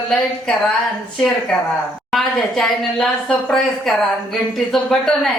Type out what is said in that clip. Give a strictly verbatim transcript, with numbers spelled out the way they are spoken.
Like करा आणि share करा. माझ्या चॅनलला सबस्क्राईब करा आणि घंटीचं बटन आहे.